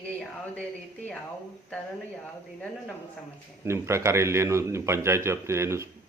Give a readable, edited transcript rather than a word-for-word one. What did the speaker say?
ಯಾವುದೇ ರೀತಿ ಯಾವ ಥರನೂ ಯಾವ ದಿನನೂ ನಮಗೆ ಸಮಸ್ಯೆ ಇಲ್ಲ. ನಿಮ್ಮ ಪ್ರಕಾರ ಇಲ್ಲೇನು ನಿಮ್ಮ ಪಂಚಾಯತಿ ವ್ಯಾಪ್ತಿ ಏನು?